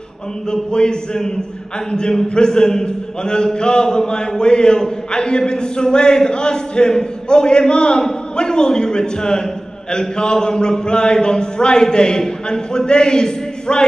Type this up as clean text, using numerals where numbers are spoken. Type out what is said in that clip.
On the poisoned and imprisoned, on Al-Kadhim I wail. Ali ibn Suwayd asked him, O Imam, when will you return? Al-Kadhim replied, on Friday, and for days, Friday.